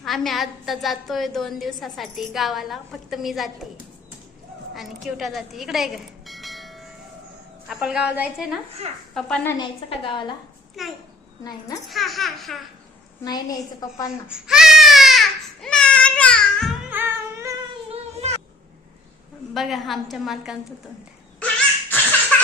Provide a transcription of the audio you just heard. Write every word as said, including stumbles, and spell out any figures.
आम्ही आता जातोय दोन दिवसासाठी गावाला. फक्त मी जाते आणि क्युटा जाते. इकडे आहे ग. आपण गावाला जायचंय ना? पप्पांना न्यायचं का गावाला? नाही. नाही ना? हा हा हा. नाही न्यायचं पप्पांना. बघा आमच्या मालकांचं तोंड.